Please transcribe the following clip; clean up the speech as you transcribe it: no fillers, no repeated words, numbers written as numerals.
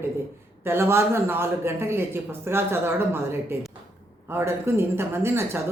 తెల్లవారున 4 గంటలకు లేచి పుస్తకాలు చదవడం మొదలెట్టేది. ఆవిడ అనుకుంది, ఇంతమంది నా చదువు.